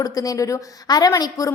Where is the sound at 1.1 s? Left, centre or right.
Left.